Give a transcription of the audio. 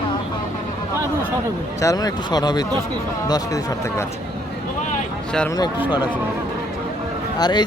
4 মণ একটু শর্ট হবে তো, 10 কেজি শর্ট থাকবে। আচ্ছা, 4 মণ একটু শর্ট আছে। আর এই।